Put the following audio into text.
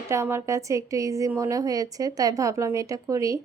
এটা আমার কাছে একটু ইজি মনে হয়েছে, তাই ভাবলাম এটা করি।